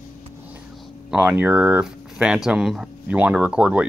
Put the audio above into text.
On your Phantom, you want to record what